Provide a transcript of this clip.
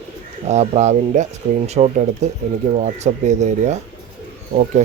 ആ പ്രാവിന്റെ സ്ക്രീൻഷോട്ട് എടുത്ത് എനിക്ക് വാട്സപ്പ് ചെയ്ത് തരിക. ഓക്കെ.